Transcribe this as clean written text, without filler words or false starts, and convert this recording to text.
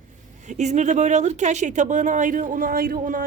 İzmir'de böyle alırken şey tabağını ayrı, onu ayrı, onu.